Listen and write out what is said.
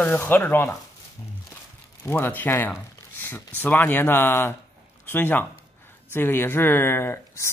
这是盒子装的。我的天呀，18年的孙相，这个也是。